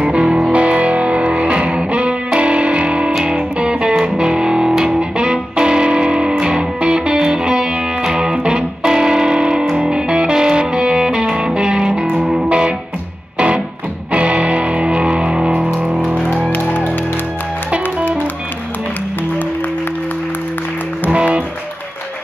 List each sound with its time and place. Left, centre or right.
0.0 s music: centre
14.1 s music: right
16.5 s music: left
21.1 s music: right